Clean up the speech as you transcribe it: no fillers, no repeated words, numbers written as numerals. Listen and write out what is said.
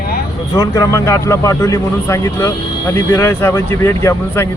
Zone क्रमांक 8ला पाठवली म्हणून सांगितलं आणि बिराळे साहेबांची भेट घ्या म्हणून सांगितलं.